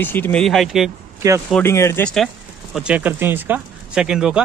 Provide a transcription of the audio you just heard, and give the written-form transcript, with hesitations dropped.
Seat मेरी height के according adjust है। और चेक करते हैं इसका सेकंड रो का।